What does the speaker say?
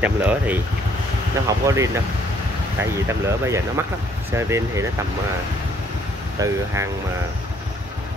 Tầm lửa thì nó không có riêng đâu, tại vì tầm lửa bây giờ nó mắc lắm. Xe riêng thì nó tầm từ hàng mà.